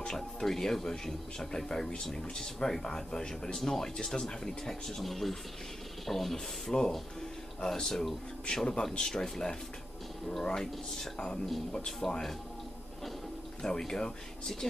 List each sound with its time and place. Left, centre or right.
0.0 s speech: centre
6.3 s speech: centre
13.6 s speech: centre